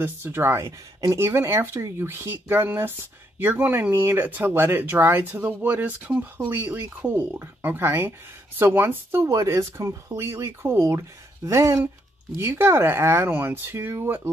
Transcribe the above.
This to dry. And even after you heat gun this, you're going to need to let it dry till the wood is completely cooled, okay? So once the wood is completely cooled, then you got to add on two